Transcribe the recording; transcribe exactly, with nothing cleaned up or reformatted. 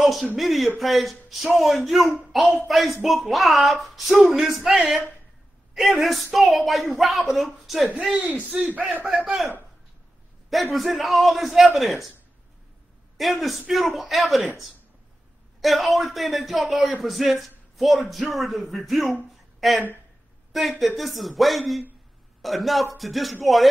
Social media page showing you on Facebook Live shooting this man in his store while you robbing him, said, hey, see, bam, bam, bam. They presented all this evidence, indisputable evidence. And the only thing that your lawyer presents for the jury to review and think that this is weighty enough to disregard.